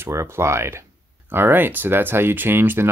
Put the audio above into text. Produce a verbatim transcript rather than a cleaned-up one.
Were applied. All right, so that's how you change the